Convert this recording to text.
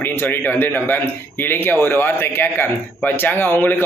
அப்படின்னு சொல்லிட்டு வந்து நம்ம இலக்கியா ஒரு வார்த்தை கேட்க வச்சாங்க. அவங்களுக்கு.